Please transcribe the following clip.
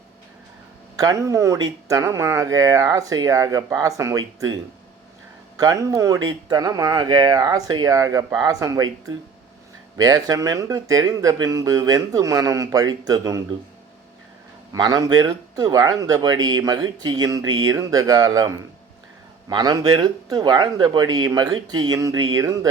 கண்மூடித்தனமாக ஆசையாக பாசம் வைத்து, கண்மூடித்தனமாக ஆசையாக பாசம் வைத்து, வேஷமென்று தெரிந்த பின்பு வெந்து மனம் பழித்ததுண்டு. மனம் வெறுத்து வாழ்ந்தபடி மகிழ்ச்சியின்றி இருந்த காலம், மனம் வெறுத்து வாழ்ந்தபடி மகிழ்ச்சியின்றி இருந்த.